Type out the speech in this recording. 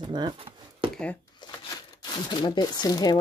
And that. Okay, and put my bits in here.